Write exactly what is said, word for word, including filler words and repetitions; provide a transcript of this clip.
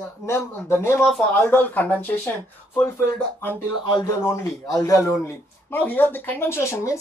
Name, the name of aldol condensation fulfilled until aldol only, aldol only. Now here the condensation means